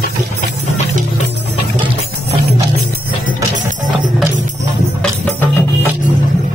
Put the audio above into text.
(no speech)